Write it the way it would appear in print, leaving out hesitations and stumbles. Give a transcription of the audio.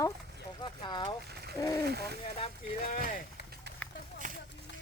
ผมก็ขาว ผมเนี่ยดำปี๋เลย